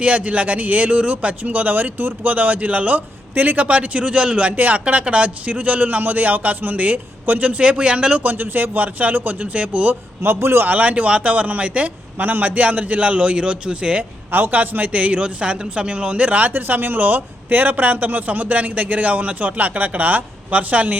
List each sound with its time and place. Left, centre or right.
0.0 s speech: right
4.5 s speech: right
5.0 s speech: right
7.6 s speech: right
8.3 s speech: right
9.9 s a man's voice: right
10.7 s speech: right
12.2 s speech: right
14.3 s speech: right
14.9 s speech: right
16.5 s speech: right